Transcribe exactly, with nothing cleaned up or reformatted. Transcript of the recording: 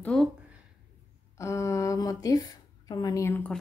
Untuk uh, motif Romanian.